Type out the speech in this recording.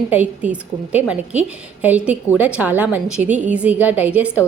Type తీసుకుంటే మనకి హెల్త్కి కూడా చాలా మంచిది, ఈజీగా డైజెస్ట్.